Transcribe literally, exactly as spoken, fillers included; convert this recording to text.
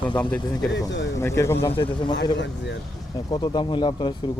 আপনার দাম চাইতেছেন কিরকম, মানে কিরকম দাম চাইতেছেন, মানে এরকম হ্যাঁ, কত দাম হলে আপনারা শুরু?